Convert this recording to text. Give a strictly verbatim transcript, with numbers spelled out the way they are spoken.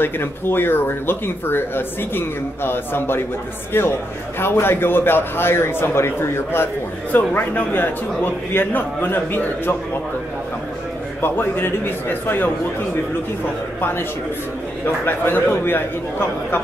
Like an employer or looking for uh, seeking uh, somebody with the skill, how would I go about hiring somebody through your platform? So right now we are actually work, we are not gonna be a job portal company. But what you're gonna do is, that's why you're working with looking for partnerships. You know, like for example, we are in talk with a couple.